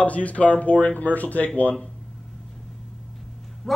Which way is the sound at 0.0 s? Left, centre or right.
Left.